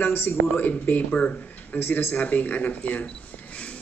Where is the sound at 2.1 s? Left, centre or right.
Left.